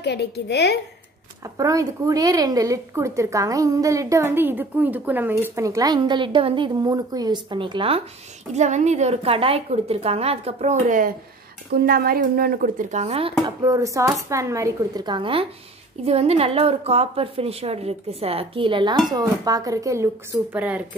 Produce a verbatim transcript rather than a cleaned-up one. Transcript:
கிடைக்குது. அப்புறம் இது கூடயே ரெண்டு லிட் கொடுத்துருக்காங்க. இந்த லிட்டை வந்து இதுக்கும் இதுக்கும் நம்ம யூஸ் பண்ணிக்கலாம். இந்த லிட்டை வந்து இது மூணுக்கும் யூஸ் பண்ணிக்கலாம். இதில் வந்து இது ஒரு கடாய் கொடுத்துருக்காங்க. அதுக்கப்புறம் ஒரு குண்டா மாதிரி இன்னொன்று கொடுத்துருக்காங்க. அப்புறம் ஒரு சாஸ் பேன் மாதிரி கொடுத்துருக்காங்க. இது வந்து நல்ல ஒரு காப்பர் ஃபினிஷோடு இருக்குது ச கீழெல்லாம். ஸோ பார்க்குறதுக்கே லுக் சூப்பராக இருக்குது.